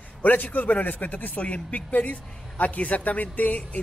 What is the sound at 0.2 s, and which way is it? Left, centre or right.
Speech, left.